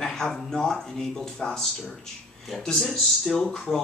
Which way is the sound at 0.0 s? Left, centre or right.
Centre.